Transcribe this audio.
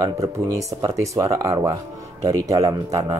Berbunyi seperti suara arwah dari dalam tanah.